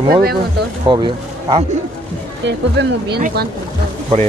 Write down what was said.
Después vemos todo. Obvio. Ah. Que después vemos bien cuánto. Por